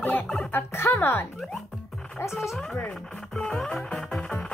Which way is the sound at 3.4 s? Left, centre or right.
Centre.